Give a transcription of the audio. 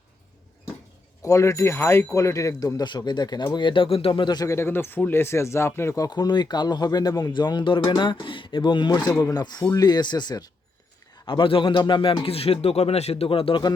Quality high কোয়ালিটির একদম দর্শক, এই দেখেন। এবং এটাও কিন্তু আমরা দর্শক, এটা কিন্তু ফুল এসএস, যা আপনার কখনোই কালো হবে না এবং জং ধরবে না এবং মরচে পড়বে না, ফুললি এসএসের। আবার যখন আমরা আমি কিছু সেদ্ধ করবে না, সেদ্ধ করার দরকার।